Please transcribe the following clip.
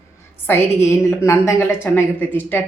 ಸೈಡಿಗೆ ಏನಿಲ್ಲ, ನಂದಂಗೆಲ್ಲ ಚೆನ್ನಾಗಿರ್ತೈತಿ ಇಷ್ಟೇ.